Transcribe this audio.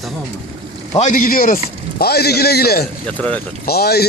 Tamam mı? Haydi gidiyoruz. Haydi güle güle. Yatırarak at. Haydi.